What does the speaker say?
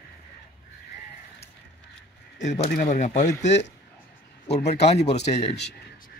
இது பார்த்தீங்கன்னா பாருங்க, பழுத்து ஒரு மாதிரி காஞ்சி போகிற ஸ்டேஜ் ஆகிடுச்சு.